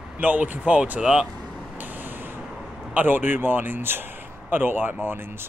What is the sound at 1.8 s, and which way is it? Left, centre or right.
Vehicle, right.